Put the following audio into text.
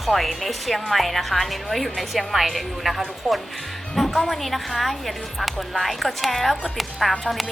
ข่อยในเชียงใหม่นะคะ เน้นว่าอยู่ในเชียงใหม่อยู่นะคะ ทุกคน แล้วก็วันนี้นะคะ อย่าลืมฝากกดไลค์กดแชร์แล้วกดติดตามช่องนี้.